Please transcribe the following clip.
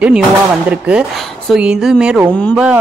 நியூவாக வந்திருக்கு. ஸோ இதுவுமே ரொம்ப